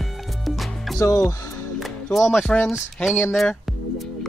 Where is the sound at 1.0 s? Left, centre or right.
Left.